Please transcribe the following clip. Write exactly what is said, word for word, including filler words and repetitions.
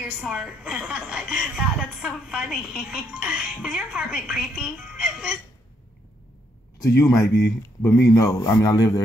You're smart. that, that's so funny. Is your apartment creepy? To you, maybe, but me, no. I mean, I live there.